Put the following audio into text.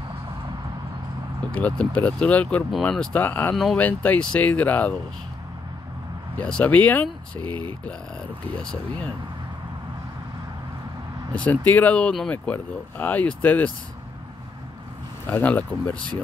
Porque la temperatura del cuerpo humano está a 96 grados. ¿Ya sabían? Sí, claro que ya sabían. En centígrados no me acuerdo. Ay, ustedes hagan la conversión.